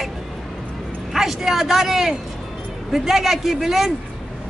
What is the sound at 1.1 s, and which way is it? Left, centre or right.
A man's voice, centre.